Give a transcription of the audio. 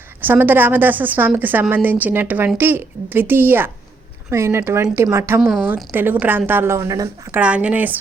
సమర్థ రామదాస స్వామికి సంబంధించినటువంటి ద్వితీయమైనటువంటి మఠము తెలుగు ప్రాంతాల్లో ఉండడం, అక్కడ ఆంజనేయ.